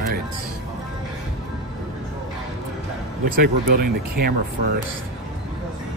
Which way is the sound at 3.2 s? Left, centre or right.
Right.